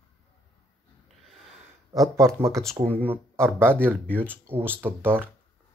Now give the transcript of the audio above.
هاد appartement كتكون 4 ديال البيوت وسط الدار.